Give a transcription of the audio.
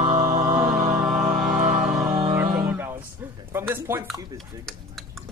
Alright, balance. From this point, Cube is bigger than my cube.